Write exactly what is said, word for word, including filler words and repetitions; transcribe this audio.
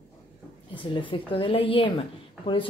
Es el efecto de la yema. Por eso